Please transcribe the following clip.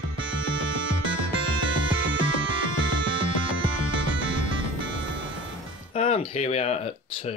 And here we are at